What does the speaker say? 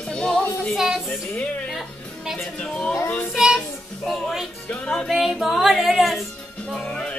Metamorphosis. Let me hear it. Metamorphosis. Boy, gonna be more than us. Boy.